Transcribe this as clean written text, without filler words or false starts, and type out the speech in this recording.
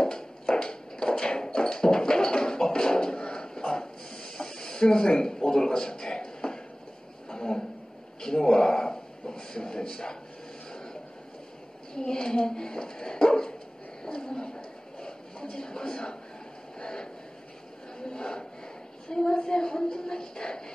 すいません、驚かしちゃって。昨日はどうもすいませんでした。いえ、こちらこそ。すいません、本当泣きたい。